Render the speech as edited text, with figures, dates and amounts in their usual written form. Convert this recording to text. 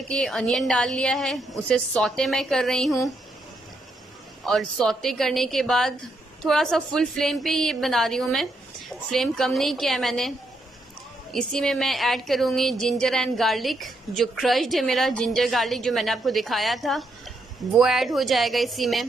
कि अनियन डाल लिया है, उसे सौते मैं कर रही हूँ। और सौते करने के बाद थोड़ा सा फुल फ्लेम पे ये बना रही हूँ मैं, फ्लेम कम नहीं किया है मैंने। इसी में मैं ऐड करूँगी ginger and garlic, जो क्रश्ड है मेरा जिंजर गार्लिक जो मैंने आपको दिखाया था, वो ऐड हो जाएगा इसी में।